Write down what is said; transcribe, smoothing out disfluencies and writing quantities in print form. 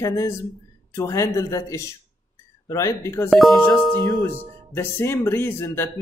Mechanism to handle that issue, right? Because if you just use the same reason that